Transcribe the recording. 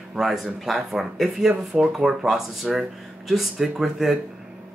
Ryzen platform. If you have a 4-core processor, just stick with it.